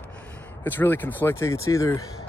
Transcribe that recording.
It's really conflicting. It's either